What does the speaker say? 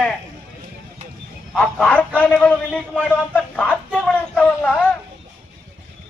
ಆ ಕಾರ್ಖಾನೆಗಳು ರಿಲೀಸ್ ಮಾಡುವಂತ ಖಾದ್ಯಗಳು ಇರ್ತಾವಲ್ಲ.